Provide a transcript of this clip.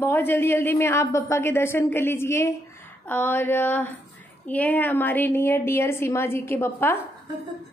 बहुत जल्दी जल्दी में आप बप्पा के दर्शन कर लीजिए। और ये है हमारे नियर डियर सीमा जी के बप्पा।